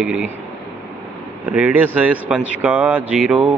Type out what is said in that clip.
Degree. Radius है इस पंच का 0.